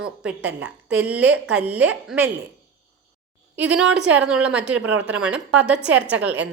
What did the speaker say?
പിട്ടല്ല. തെല്ല്, കല്ല്, മെല്ലെ. ഇതിനോട് ചേർന്നുള്ള മറ്റൊരു പ്രവർത്തനമാണ് പദച്ചേർച്ചകൾ.